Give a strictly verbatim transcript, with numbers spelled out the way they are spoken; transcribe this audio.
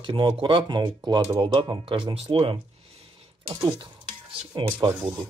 Кино аккуратно укладывал, да, там каждым слоем. А тут, ну, вот так буду.